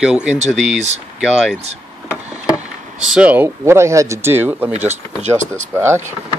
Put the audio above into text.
go into these guides. So what I had to do, let me just adjust this back.